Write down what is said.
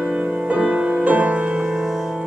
(no speech)